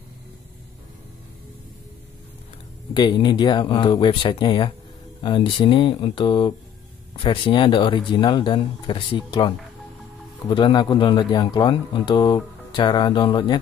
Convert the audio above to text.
Oke, ini dia untuk websitenya ya. Di sini untuk versinya ada original dan versi clone. Kebetulan aku download yang clone. Untuk cara downloadnya